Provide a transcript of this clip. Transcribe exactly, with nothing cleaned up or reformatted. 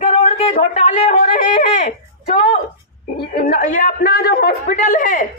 करोड़ के घोटाले हो रहे हैं। जो ये अपना जो हॉस्पिटल है।